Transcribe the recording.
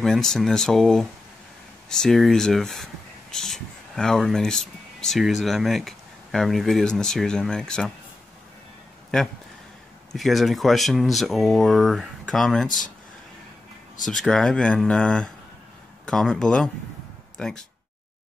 In this whole series of however many series that I make, however many videos in the series I make. So yeah, if you guys have any questions or comments, subscribe and comment below. Thanks.